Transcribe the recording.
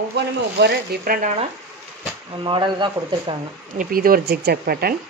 ஒவ்வொன்றுமே ஒவ்வொரு டிஃப்ரெண்ட்டான மாடல் தான் கொடுத்துருக்காங்க. இப்போ இது ஒரு ஜிக்ஜாக் பேட்டர்ன்.